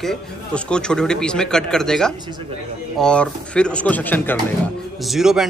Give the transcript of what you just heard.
के उसको छोटे छोटे पीस में कट कर देगा और फिर उसको सक्शन कर लेगा। Zero band.